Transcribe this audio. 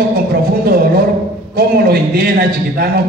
Con profundo dolor cómo los indígenas chiquitanos